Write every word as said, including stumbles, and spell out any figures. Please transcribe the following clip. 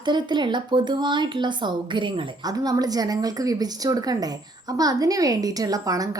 അത്തരത്തിലുള്ള പൊതുവായിട്ടുള്ള സൗകര്യങ്ങൾ അത് നമ്മൾ ജനങ്ങൾക്ക് വിഭജിച്ചു കൊടുക്കണ്ടേ? അപ്പോൾ അതിന് വേണ്ടിയിട്ടുള്ള പണം.